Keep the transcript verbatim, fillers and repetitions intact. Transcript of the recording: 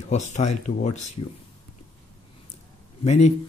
Hostile towards you. Many